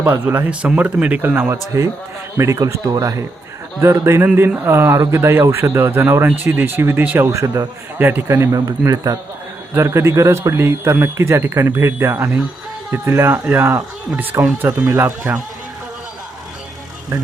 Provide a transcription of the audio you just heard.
बाजूला हे समर्थ मेडिकल नावाचं हे मेडिकल स्टोअर आहे. जर दैनंदिन आरोग्यदायी औषधं, जनावरांची देशी विदेशी औषधं या ठिकाणी मिळतात. जर कधी गरज पडली तर नक्कीच या ठिकाणी भेट द्या आणि इथल्या या डिस्काउंटचा तुम्ही लाभ घ्या.